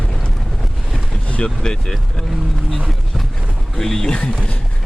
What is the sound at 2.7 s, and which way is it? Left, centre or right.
Speech, centre.